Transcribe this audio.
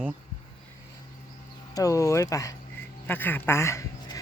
โอ้ย ป่ะ ป่ะค่ะ ป่ะ